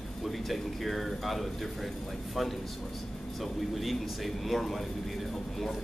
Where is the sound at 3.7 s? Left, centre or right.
Centre.